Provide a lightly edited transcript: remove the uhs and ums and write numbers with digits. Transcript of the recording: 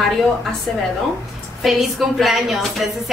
Mario Acevedo. Feliz cumpleaños. Les.